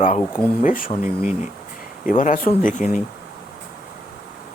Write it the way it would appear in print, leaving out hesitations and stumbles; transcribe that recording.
রাহু কুম্ভে, শনি মিনে। এবার আসুন দেখে নিই।